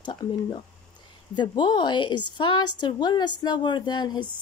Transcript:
منه. The boy is faster ولا slower than his